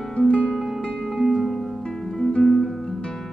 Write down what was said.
(no speech)